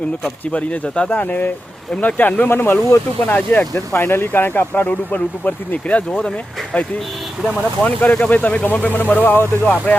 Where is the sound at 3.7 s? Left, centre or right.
Left; by 6.3 s centre.